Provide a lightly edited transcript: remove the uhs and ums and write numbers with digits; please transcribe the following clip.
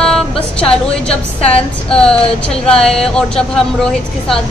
बस चालू है जब सैंस चल रहा है और जब हम रोहित के साथ।